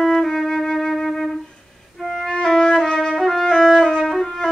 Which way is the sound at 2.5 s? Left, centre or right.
Centre.